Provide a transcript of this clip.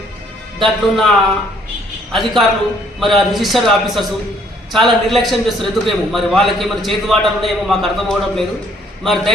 దాంట్లో ఉన్న అధికారులు మరి ఆ రిజిస్టర్డ్ ఆఫీసర్స్ చాలా నిర్లక్ష్యం చేస్తారు. ఎందుకేమో మరి వాళ్ళకి ఏమైనా చేతి వాటాలు ఉన్నాయేమో మాకు అర్థం అవ్వడం లేదు. మరి.